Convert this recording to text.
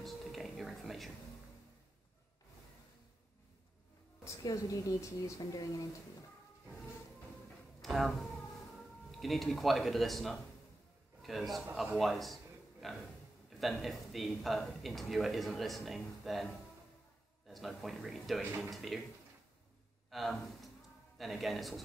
To gain your information. What skills would you need to use when doing an interview? You need to be quite a good listener, because otherwise, if the interviewer isn't listening, then there's no point in really doing the interview. Then again, it's also